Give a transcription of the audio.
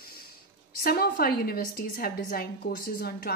Some of our universities have designed courses on